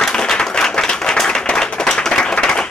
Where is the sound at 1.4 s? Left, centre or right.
Centre.